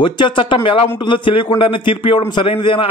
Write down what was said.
వచ్చే చట్టం ఎలా ఉంటుందో తెలియకుండానే తీర్పు ఇవ్వడం సరైనదేనా?